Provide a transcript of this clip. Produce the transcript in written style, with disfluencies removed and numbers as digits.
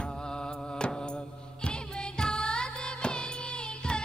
इमदाद मेरी।